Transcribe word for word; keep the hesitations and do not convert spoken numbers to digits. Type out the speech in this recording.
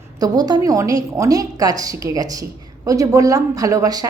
তবুও তো আমি অনেক অনেক কাজ শিখে গেছি। ওই যে বললাম, ভালোবাসা।